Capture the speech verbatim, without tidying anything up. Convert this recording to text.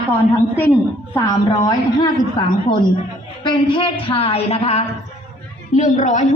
กรทั้งสิ้น สามร้อยห้าสิบสาม คน เป็นเพศชายนะคะ